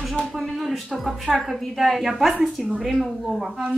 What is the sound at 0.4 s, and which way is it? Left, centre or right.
Speech, centre.